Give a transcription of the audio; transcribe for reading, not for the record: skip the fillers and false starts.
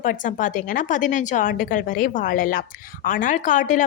பட்சம் பார்த்தீங்கன்னா 15 ஆண்டுகள் வரை வாழலாம். ஆனால் காட்டில்